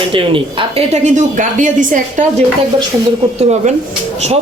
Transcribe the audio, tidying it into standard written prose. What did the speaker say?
Unique. আর এটা কিন্তু গার্ডিয়া দিছে একটা, যেহেতু একবার সুন্দর করতে পারবেন সব।